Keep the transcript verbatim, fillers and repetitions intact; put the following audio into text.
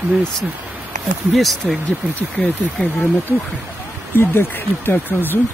Начинается от места, где протекает река Громотуха, и до хребта Колзун.